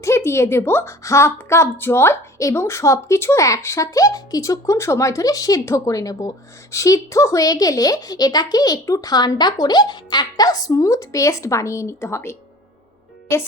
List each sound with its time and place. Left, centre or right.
0.0 s a woman's voice: left